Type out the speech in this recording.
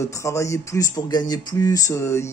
Travailler plus pour gagner plus.